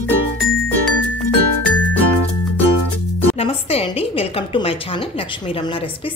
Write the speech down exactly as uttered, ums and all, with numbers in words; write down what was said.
నమస్తే అండి, welcome to my channel Lakshmi Ramana recipes.